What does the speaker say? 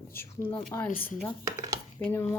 Bundan aynısından benim.